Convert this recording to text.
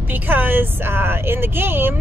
Because in the game,